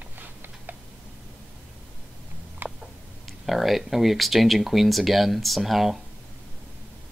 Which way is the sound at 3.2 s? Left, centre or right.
Centre.